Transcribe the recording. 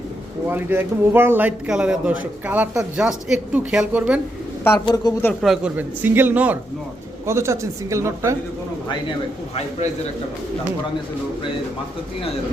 Quality একদম over light কালারের দর্শক, কালারটা জাস্ট একটু খেয়াল করবেন, তারপরে কবুতর ক্রয় করবেন। সিঙ্গেল নর। নর। কত চাচ্ছেন সিঙ্গেল নরটা? যদি কোনো ভাই নেবে, খুব হাই প্রাইসের একটা নট, তারপর আমি আছে লো প্রাইসের মাত্র 3000।